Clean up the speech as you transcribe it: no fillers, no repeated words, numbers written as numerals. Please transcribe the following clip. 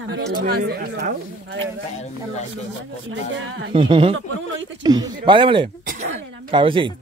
Uno por uno, ¿viste, chiquillo? Va, démosle. A ver si.